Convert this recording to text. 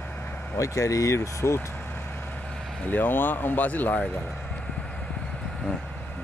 Olha que areeiro solto. Ali é uma base larga, galera.